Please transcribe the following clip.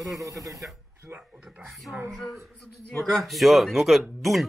Вот это у тебя. Вот это. Все, уже задудело. Ну-ка. Все, ну-ка, дунь.